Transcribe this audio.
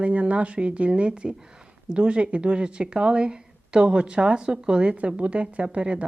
Нашої дільниці дуже і дуже чекали того часу, коли це буде ця передача.